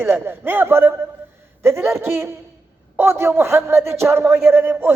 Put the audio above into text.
Ne yapalım? Dediler ki o diyor Muhammed'i çağırmaya gelelim. O